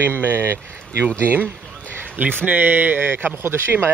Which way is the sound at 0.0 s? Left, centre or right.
Right.